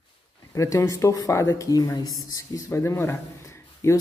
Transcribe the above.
Pra ter um estofado aqui, mas acho que isso vai demorar. Eu